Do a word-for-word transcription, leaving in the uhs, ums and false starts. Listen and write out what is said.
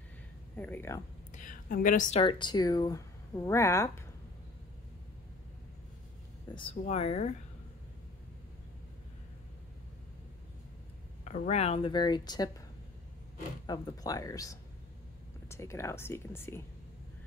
There we go. I'm gonna start to wrap this wire around the very tip of the pliers. I'm gonna take it out so you can see.